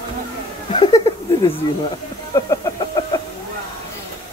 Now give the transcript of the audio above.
Teresina.